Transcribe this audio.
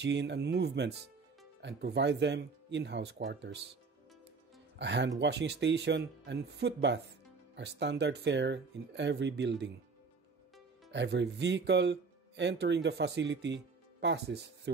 And movements and provide them in-house quarters. A hand washing station and footbath are standard fare in every building. Every vehicle entering the facility passes through.